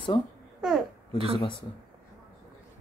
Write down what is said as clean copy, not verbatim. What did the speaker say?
응. 어디서 봤어?